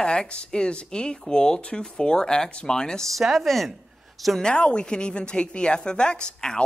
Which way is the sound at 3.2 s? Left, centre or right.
Centre.